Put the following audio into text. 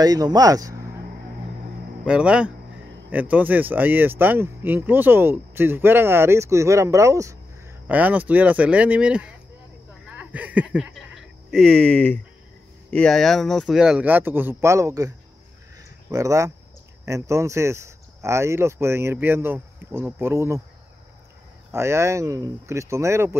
Ahí nomás, ¿verdad? Entonces ahí están. Incluso si fueran a Arisco y fueran bravos, allá no estuviera Seleni, mire. Y allá no estuviera el gato con su palo, porque, ¿verdad? Entonces ahí los pueden ir viendo uno por uno. Allá en Cristo Negro, pues.